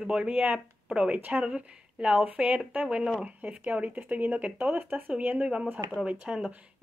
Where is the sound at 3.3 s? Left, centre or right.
Right.